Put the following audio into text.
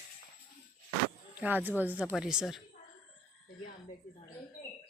हा आजूबाजूचा परिसर.